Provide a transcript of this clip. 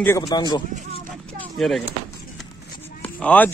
कप्तान को ये देखें आज।